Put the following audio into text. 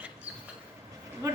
Good.